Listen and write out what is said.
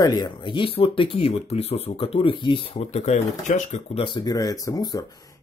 Далее, есть вот такие вот пылесосы, у которых есть вот такая вот чашка, куда собирается мусор.